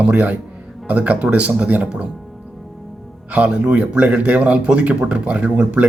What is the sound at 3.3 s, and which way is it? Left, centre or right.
A man's voice, right.